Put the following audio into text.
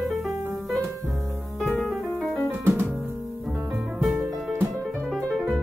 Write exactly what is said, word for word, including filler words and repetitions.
(no speech)